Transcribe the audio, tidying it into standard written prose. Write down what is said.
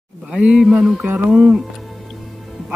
भाई मैं कह रहा हूँ।